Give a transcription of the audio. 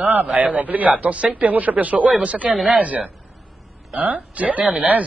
Aí é complicado. Então sempre pergunte pra pessoa: oi, você tem amnésia? Hã? Você tem amnésia?